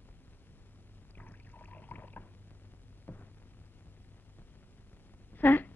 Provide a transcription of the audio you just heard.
Sir.